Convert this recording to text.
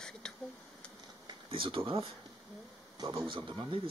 Et tout. Des autographes? On va vous en demander des